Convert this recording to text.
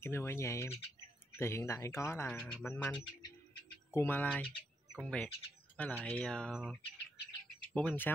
Em nuôi ở nhà em. Thì hiện tại có là manh manh, cu Malai, con vẹt với lại 4 em 6.